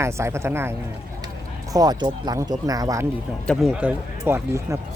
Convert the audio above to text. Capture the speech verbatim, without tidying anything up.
สายพัฒนาอย่างนี้ครับ ข้อจบหลังจบหนาหวานดีเนาะจมูกก็ปอดดีนะครับ